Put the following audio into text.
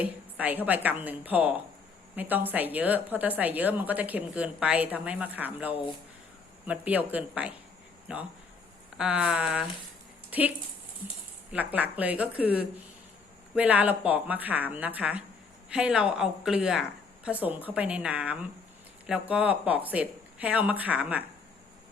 ใส่เข้าไปกำหนึ่งพอ ไม่ต้องใส่เยอะ เพราะถ้าใส่เยอะมันก็จะเค็มเกินไปทำให้มะขามเรา มันเปรี้ยวเกินไปเนาะ ทริค หลักๆเลยก็คือ เวลาเราปอกมะขามนะคะ ให้เราเอาเกลือผสมเข้าไปในน้ำ แล้วก็ปอกเสร็จให้เอามะขามอ่ะ